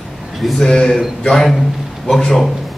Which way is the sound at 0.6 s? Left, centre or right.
Centre.